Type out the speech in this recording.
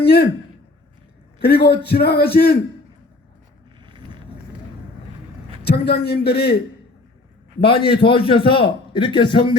님 그리고 지나가신 청장님들이 많이 도와주셔서 이렇게 성대.